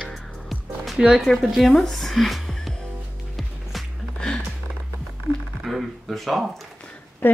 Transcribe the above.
Do you like your pajamas? They're soft. They